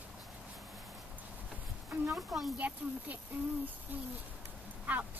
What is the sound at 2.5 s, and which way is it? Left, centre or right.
Speech, right.